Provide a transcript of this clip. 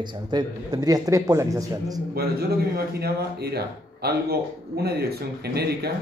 Entonces, tendrías tres polarizaciones. Bueno, yo lo que me imaginaba era algo, una dirección genérica.